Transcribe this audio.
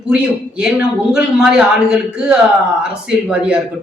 புரியும். ஏன்னா உங்களுக்கு மாதிரி ஆளுகளுக்கு அரசியல்வாதியா இருக்கட்டும்.